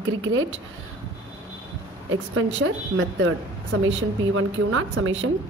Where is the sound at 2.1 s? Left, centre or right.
Right.